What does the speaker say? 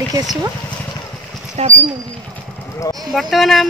ଆସିବ, ତାପରେ ମୁଁ ଯିବି। ବର୍ତ୍ତମାନ।